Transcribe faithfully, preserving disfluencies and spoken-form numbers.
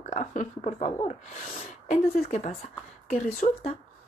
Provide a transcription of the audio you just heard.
Por favor. Entonces, ¿qué pasa? Que resulta